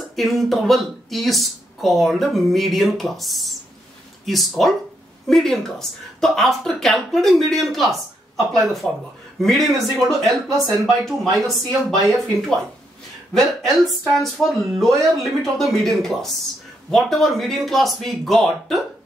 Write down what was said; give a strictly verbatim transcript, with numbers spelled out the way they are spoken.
Interval is called median class. Is called median class. So after calculating median class, apply the formula. Median is equal to L plus N by two minus C F by F into I, where L stands for lower limit of the median class. Whatever median class we got,